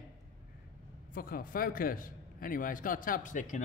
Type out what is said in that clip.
Fuck off, focus. Anyway, it's got a tab sticking